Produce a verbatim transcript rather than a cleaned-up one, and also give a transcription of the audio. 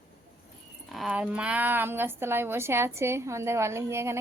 আর মা আম গাছতলায় বসে আছে, আমাদের অলিভিয়া এখানে।